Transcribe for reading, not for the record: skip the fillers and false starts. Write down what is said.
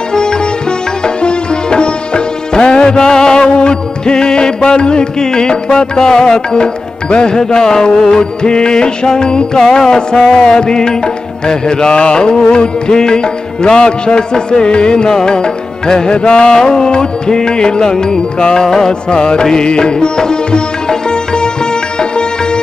फहरा उठी बल की पताक, बहरा उठी शंका सारी। फहरा उठी राक्षस सेना, फहरा उठी लंका सारी।